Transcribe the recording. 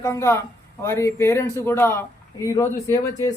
రకంగా వారి పేరెంట్స్ కూడా ఈరోజు సేవ చేసి.